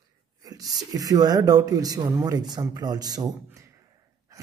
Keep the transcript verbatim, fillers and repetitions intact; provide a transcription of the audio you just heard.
If you have doubt, you will see one more example also.